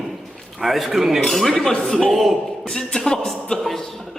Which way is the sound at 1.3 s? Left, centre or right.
Centre.